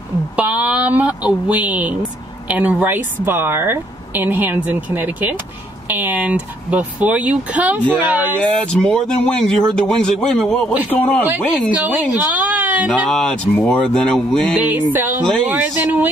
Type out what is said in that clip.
Bomb Wings and Rice Bar in Hamden, Connecticut. And before you come for us. Yeah, it's more than wings. You heard the wings, like, wait a minute, what's going on? Wings, wings. On? Nah, it's more than a wing They sell more than